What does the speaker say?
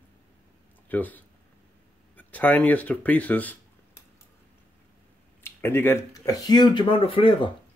Just the tiniest of pieces, and you get a huge amount of flavour.